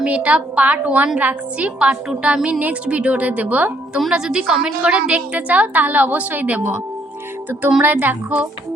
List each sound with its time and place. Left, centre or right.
0.0 s a woman's voice: centre
4.0 s a woman's voice: centre
7.8 s a woman's voice: right